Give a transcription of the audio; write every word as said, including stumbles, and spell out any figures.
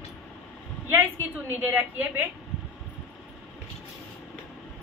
या इसकी चुन्नी दे रखी है बे।